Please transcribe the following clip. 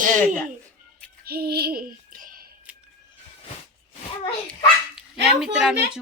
या मित्रांनो.